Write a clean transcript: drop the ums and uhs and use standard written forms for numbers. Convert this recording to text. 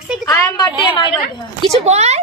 I am birthday, my birthday. কিছু বল।